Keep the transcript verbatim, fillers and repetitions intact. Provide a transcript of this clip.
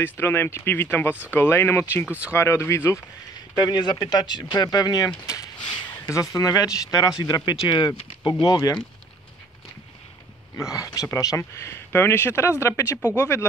Tej strony M T P, witam was w kolejnym odcinku Suchary od widzów. Pewnie zapytać, pe-, pewnie zastanawiacie się teraz i drapiecie po głowie. Ach, przepraszam. Pewnie się teraz drapiecie po głowie,